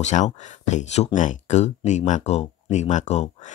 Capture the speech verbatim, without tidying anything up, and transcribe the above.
Sáu thì suốt ngày cứ Nimako, Nimako.